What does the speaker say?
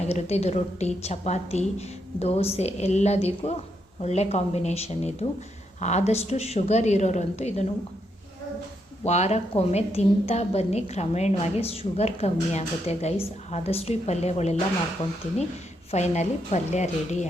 ಆಗಿರುತ್ತೆ. ಇದು ರೊಟ್ಟಿ, ಚಪಾತಿ, ದೋಸೆ ಎಲ್ಲದಕ್ಕೂ ಒಳ್ಳೆ ಕಾಂಬಿನೇಷನ್ ಇದು. ಆದಷ್ಟು ಶುಗರ್ ಇರೋರಂತೂ ಇದನ್ನು ವಾರಕ್ಕೊಮ್ಮೆ ತಿಂತಾ ಬನ್ನಿ, ಕ್ರಮೇಣವಾಗಿ ಶುಗರ್ ಕಮ್ಮಿ ಆಗುತ್ತೆ ಗೈಸ್. ಆದಷ್ಟು ಈ ಪಲ್ಯಗಳೆಲ್ಲ ಮಾಡ್ಕೊತೀನಿ. ಫೈನಲಿ ಪಲ್ಯ ರೆಡಿ.